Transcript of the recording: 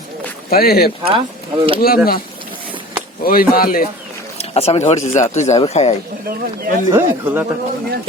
তাই বললাম না ওই মালে। আচ্ছা আমি ধরছি, যা তুই যা, এবার খাই আয়।